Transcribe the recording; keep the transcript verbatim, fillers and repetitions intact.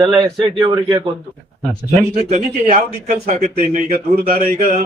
ಎಲ್ಲ S I T ಅವರಿಗೆ ಗೊತ್ತು. ಇದು ತನಿಖೆ ಯಾವ ದಿಕ್ಕಲ್ಲಿ ಸಾಗುತ್ತೆ ಇನ್ನು? ಈಗ ದೂರುದಾರ ಈಗ.